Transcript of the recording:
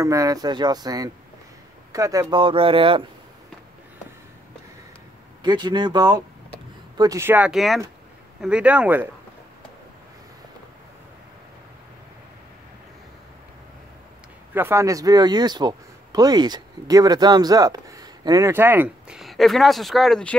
Minutes, as y'all seen. Cut that bolt right out. Get your new bolt, put your shock in, and be done with it. If y'all find this video useful, please give it a thumbs up and entertaining. If you're not subscribed to the channel,